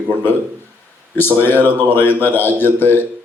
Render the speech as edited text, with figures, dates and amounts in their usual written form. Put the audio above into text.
കൊണ്ട് ഇസ്രയേൽ എന്ന് പറയുന്ന രാജ്യത്തെ.